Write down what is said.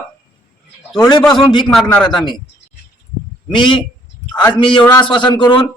चोळीपासून भीक मागणार आहेत आम्ही. आज मी एवढं आश्वासन करून.